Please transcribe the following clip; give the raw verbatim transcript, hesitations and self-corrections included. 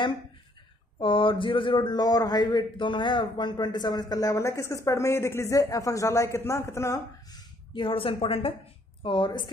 और zero zero लो और high wait दोनों है, और one twenty seven इसका लेवल है। किस किस पैड में ये देख लीजिए, एफ एक्स डाला है कितना कितना, ये थोड़ा सा इंपॉर्टेंट है। और इसके।